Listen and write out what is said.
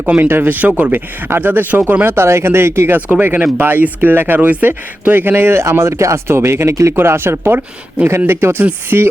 এরকম interface show করবে। আর যাদের শো করবে না তারা এখান থেকে কী কাজ করবে, এখানে বাই স্কিল লেখা রয়েছে, তো এখানে আমাদেরকে আসতে হবে। এখানে ক্লিক করে আসার পর এখানে দেখতে পাচ্ছেন সি।